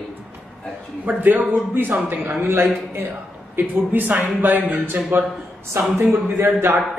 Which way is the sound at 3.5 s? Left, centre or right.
Right.